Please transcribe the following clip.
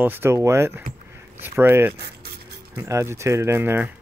It's still wet, spray it and agitate it in there.